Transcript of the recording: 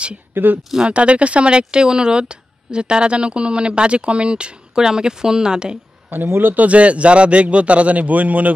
কিন্তু না, তাদের কাছে আমার একটাই অনুরোধ যে তারা যেন কোনো মানে বাজে কমেন্ট করে আমাকে ফোন না দেয়। মানে মূলত যে যারা দেখবো তারা জানি বোন মনে।